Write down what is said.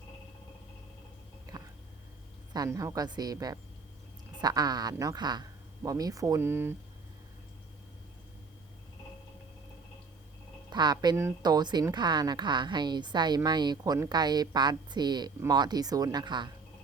ค่ะ ชั้นเฮาก็สิแบบ สะอาดเนาะค่ะ บ่มีฝุ่น ถ้าเป็นโตสินค้านะคะ ให้ใช้ไม้ขนไก่ปัดสิเหมาะที่สุดนะคะ